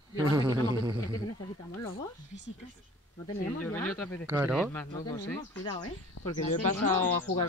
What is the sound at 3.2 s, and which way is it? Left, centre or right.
Speech, centre.